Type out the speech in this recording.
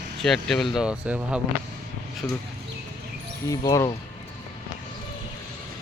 Chair table দেওয়া আছে। ভাবুন শুধু কি বড়।